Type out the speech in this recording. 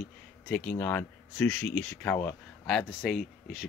taking on Sushi Ishikawa. I have to say,